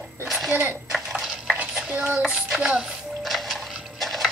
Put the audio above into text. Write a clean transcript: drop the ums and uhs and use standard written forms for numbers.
Let's get it. Let's get all the stuff.